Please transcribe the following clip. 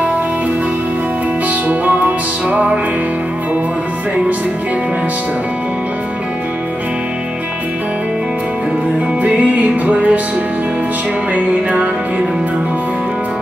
So I'm sorry for the things that get messed up. And there'll be places that you may not get enough.